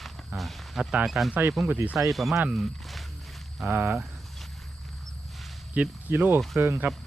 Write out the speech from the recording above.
อัตราการใส่ผมก็สิใส่ประมาณ กิโลครึ่งครับ